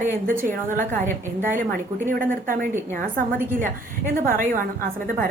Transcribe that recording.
എന്ത് ചെയ്യണമെന്നുള്ള കാര്യം. എന്തായാലും മണിക്കുട്ടിനെ ഇവിടെ നിർത്താൻ വേണ്ടി ഞാൻ സമ്മതിക്കില്ല എന്ന് പറയുവാണ്. ആ സമയത്ത്.